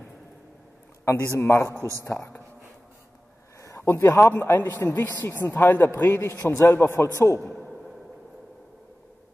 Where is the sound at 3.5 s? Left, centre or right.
Left.